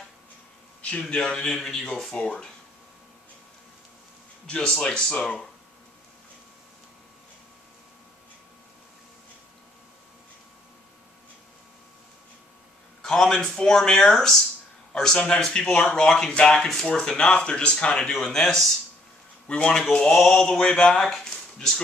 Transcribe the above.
Chin down and in when you go forward. Just like so. Common form errors are sometimes people aren't rocking back and forth enough. They're just kind of doing this. We want to go all the way back. Just go.